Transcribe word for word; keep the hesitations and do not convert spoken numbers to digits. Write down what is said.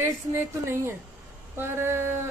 Snake तो नहीं है, पर।